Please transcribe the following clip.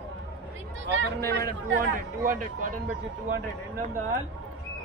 Offer ఉన్నాయి madam. 200, 200 cotton bedsheet 200, 200.